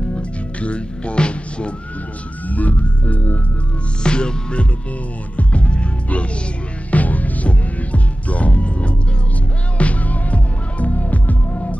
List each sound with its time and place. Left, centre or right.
0.1 s music: left
2.4 s music: left
4.0 s music: left
6.9 s music: left